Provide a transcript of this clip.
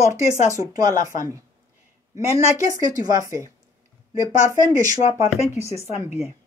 Porter ça sur toi, la famille. Maintenant, qu'est-ce que tu vas faire? Le parfum de choix, parfum qui se sent bien.